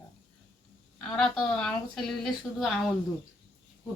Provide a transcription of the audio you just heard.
আমরা তো আমাকে ছেলেপিলে শুধু আমুল দুধ।